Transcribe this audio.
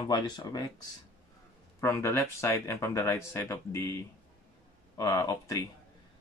Values of x from the left side and from the right side of 3.